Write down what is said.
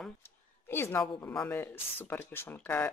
I znowu mamy super kieszonkę.